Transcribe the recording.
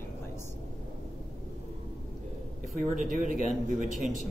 Place. If we were to do it again, we would change some.